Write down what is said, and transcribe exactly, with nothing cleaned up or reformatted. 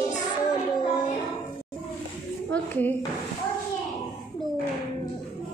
Sudur. Oke. Dulu.